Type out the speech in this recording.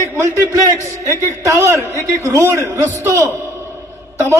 એક મલ્ટીપ્લેક્સ, એક એક ટાવર, એક એક રોડ, રસ્તો, તમામ.